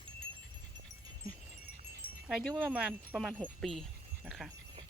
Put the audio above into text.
อายุประมาณ 6 ปีนะคะ